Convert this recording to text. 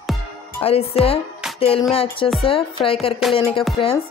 और इसे तेल में अच्छे से फ्राई करके लेने का फ्रेंड्स।